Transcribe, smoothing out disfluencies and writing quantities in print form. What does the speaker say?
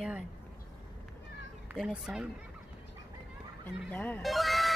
Ayan. Ito na side. Ganda.